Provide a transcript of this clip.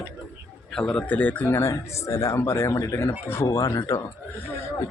ഹളറത്തിലേക്ക് ഇങ്ങനെ സലാം പറയാൻ വേണ്ടിയിട്ട് ഇങ്ങനെ പോവാണ് കേട്ടോ.